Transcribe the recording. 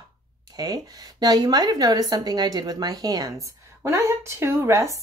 Okay, now you might have noticed something I did with my hands. When I have two rests